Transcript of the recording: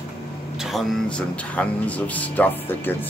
Tons and tons of stuff that gets